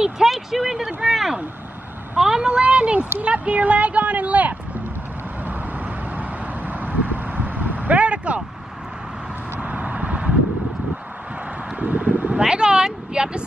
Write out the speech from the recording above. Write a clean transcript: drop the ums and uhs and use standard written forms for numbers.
He takes you into the ground. On the landing, sit up, get your leg on and lift. Vertical. Leg on. You have to